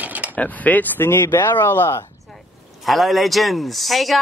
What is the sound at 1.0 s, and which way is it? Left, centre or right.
Speech, left.